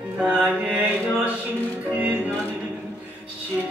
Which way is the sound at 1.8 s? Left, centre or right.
Centre.